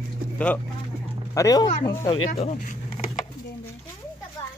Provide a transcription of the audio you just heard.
Ito. Ari oh, magsawi ito.